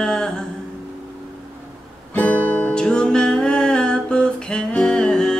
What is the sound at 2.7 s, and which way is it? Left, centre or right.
Music, centre.